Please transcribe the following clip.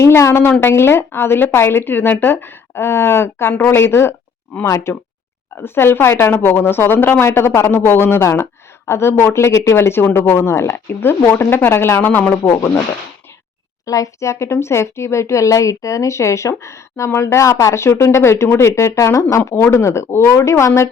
പ്ലെയിനിലാണെന്നുണ്ടെങ്കിൽ അതിൽ പൈലറ്റ് ഇരുന്നിട്ട് കൺട്രോൾ ചെയ്ത് മാറ്റും. സെൽഫായിട്ടാണ് പോകുന്നത്, സ്വതന്ത്രമായിട്ടത് പറന്നു പോകുന്നതാണ്. അത് ബോട്ടിൽ കെട്ടി വലിച്ചു കൊണ്ടുപോകുന്നതല്ല. ഇത് ബോട്ടിന്റെ പിറകിലാണ് നമ്മൾ പോകുന്നത്. ലൈഫ് ജാക്കറ്റും സേഫ്റ്റി ബെൽറ്റും എല്ലാം ഇട്ടതിന് ശേഷം നമ്മളുടെ ആ പാരഷൂട്ടിന്റെ ബെൽറ്റും കൂടി ഇട്ടിട്ടാണ് ഓടുന്നത്. ഓടി വന്നിട്ട്.